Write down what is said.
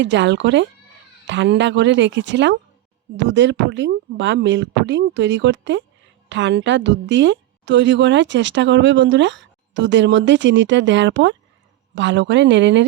জাল করে ঠান্ডা করে রেখেছিলাম। দুধের পুডিং বা মিল্ক পুডিং তৈরি করতে ঠান্ডা দুধ দিয়ে তৈরি করার চেষ্টা করবে বন্ধুরা। দুধের মধ্যে চিনিটা দেওয়ার পর ভালো করে নেড়ে নেড়ে।